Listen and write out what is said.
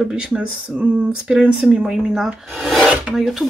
Robiliśmy z wspierającymi moimi na YouTube.